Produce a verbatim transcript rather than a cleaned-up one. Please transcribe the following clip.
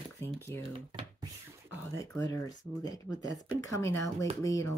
Thank you. Oh, that glitters. Ooh, that, that's been coming out lately in a